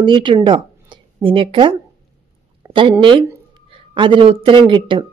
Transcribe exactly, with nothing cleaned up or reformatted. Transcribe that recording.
തോന്നിയിട്ടുണ്ടോ? നിനക്ക് തന്നെ അതിന് ഉത്തരം കിട്ടും.